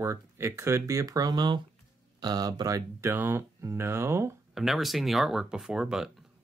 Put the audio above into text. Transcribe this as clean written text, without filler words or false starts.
It could be a promo, but I don't know. I've never seen the artwork before, but